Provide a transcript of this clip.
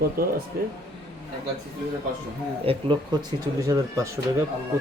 কত আজকে? 1,46,500। 1,46,500 টাকা।